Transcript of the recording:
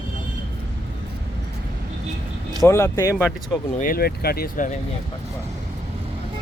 ఫోన్లో వస్తే ఏం పట్టించుకోకు నువ్వు, ఏలు పెట్టి కట్ చేసిన ఏం చేయకు, పట్టుకో.